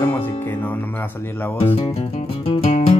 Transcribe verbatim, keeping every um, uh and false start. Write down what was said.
Así que no, no me va a salir la voz.